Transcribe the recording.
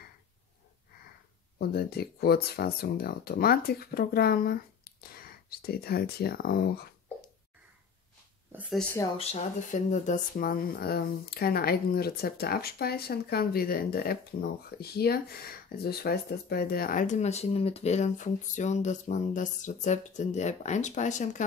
Oder die Kurzfassung der Automatikprogramme steht halt hier auch. Was ich hier auch schade finde, dass man keine eigenen Rezepte abspeichern kann, weder in der App noch hier. Also ich weiß, dass bei der Aldi-Maschine mit WLAN-Funktion, dass man das Rezept in die App einspeichern kann.